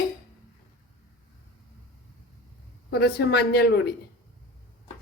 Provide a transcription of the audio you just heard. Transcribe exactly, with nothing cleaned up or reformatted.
കുറച്ച് മഞ്ഞൾപ്പൊടി.